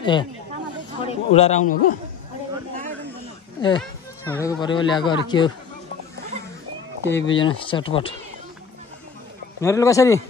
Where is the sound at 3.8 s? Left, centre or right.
Centre.